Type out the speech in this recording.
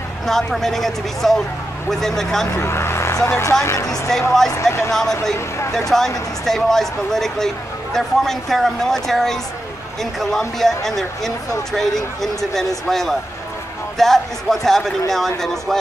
Not permitting it to be sold within the country. So they're trying to destabilize economically, they're trying to destabilize politically, they're forming paramilitaries in Colombia, and they're infiltrating into Venezuela. That is what's happening now in Venezuela.